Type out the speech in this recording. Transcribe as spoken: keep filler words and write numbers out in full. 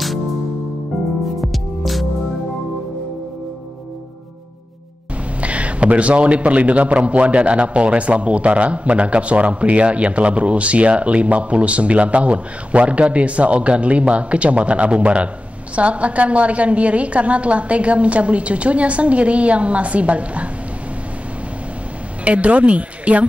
Pemirsa, Unit Perlindungan Perempuan dan Anak Polres Lampung Utara menangkap seorang pria yang telah berusia lima puluh sembilan tahun, warga Desa Ogan lima, Kecamatan Abung Barat. Saat akan melarikan diri karena telah tega mencabuli cucunya sendiri yang masih balita. Edroni yang